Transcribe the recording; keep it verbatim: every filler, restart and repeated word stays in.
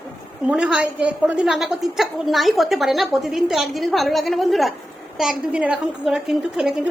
মনে হয় যে কোনোদিন রান্না করতে ইচ্ছা নাই করতে পারে না, প্রতিদিন তো এক জিনিস ভালো লাগে না বন্ধুরা। তা এক দুদিন এরকম করে কিন্তু খেলে কিন্তু।